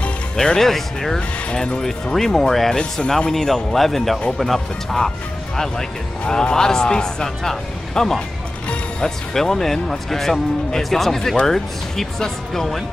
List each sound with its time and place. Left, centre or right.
0.6 s speech: centre